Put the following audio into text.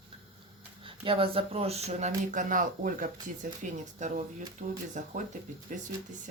Я вас запрошую на мій канал Ольга Птиця Фенікс Таро в Ютубі. Заходьте, підписуйтеся.